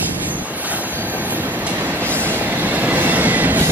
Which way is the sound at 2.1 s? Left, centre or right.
Right.